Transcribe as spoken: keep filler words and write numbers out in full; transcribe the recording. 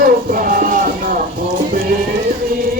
ప్రాణము.